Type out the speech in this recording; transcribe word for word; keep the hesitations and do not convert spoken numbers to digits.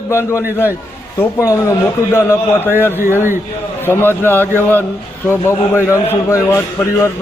બાંધવાની થાય તો પણ અમે મોટું દાન આપવા તૈયાર છીએ, એવી સમાજના આગેવાન સ્વ બાબુભાઈ રામસુરભાઈ વાઘ પરિવાર.